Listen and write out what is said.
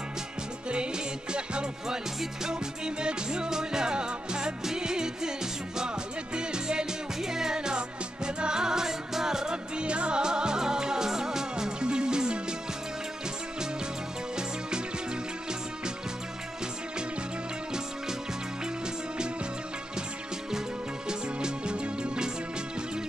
قريت حرفها لقيت حبي مجهولة، حبيت نشوفها يا دلالي ويانا يا العيطة ربي.